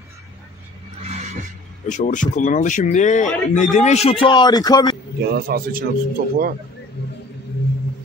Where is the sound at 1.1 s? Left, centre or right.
Right.